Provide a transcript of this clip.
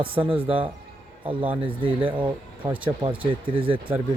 Atsanız da Allah'ın izniyle o parça parça ettiğiniz etler bir.